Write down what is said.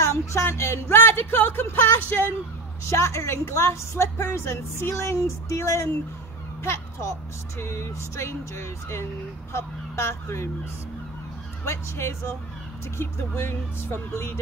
Am chanting radical compassion, shattering glass slippers and ceilings, dealing pep talks to strangers in pub bathrooms. Witch hazel to keep the wounds from bleeding.